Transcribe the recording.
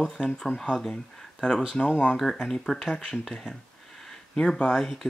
Thin from hugging that it was no longer any protection to him. Nearby he could